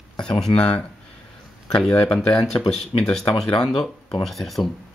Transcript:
Hacemos una calidad de pantalla ancha, pues mientras estamos grabando podemos hacer zoom.